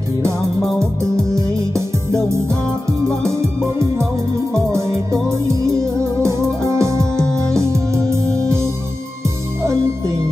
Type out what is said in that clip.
Thì loang máu tươi, Đồng Tháp vắng bông hồng hỏi tôi yêu ai. Ân tình.